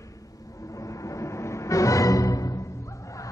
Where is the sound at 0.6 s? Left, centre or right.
Left.